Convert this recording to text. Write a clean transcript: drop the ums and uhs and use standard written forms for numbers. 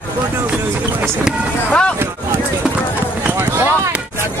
Well, no, you know what I said.